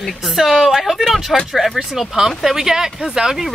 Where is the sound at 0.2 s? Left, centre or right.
Centre.